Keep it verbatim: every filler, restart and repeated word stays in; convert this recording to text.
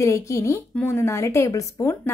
ഇതിലേക്ക് ഇനി മൂന്ന് നാല് ടേബിൾ സ്പൂൺ.